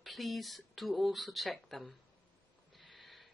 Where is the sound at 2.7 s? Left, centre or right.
Centre.